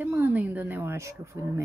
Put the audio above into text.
Semana ainda, né? Eu acho que eu fui no médico.